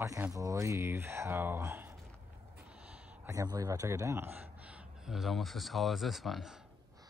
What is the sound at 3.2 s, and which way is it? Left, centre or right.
Speech, right.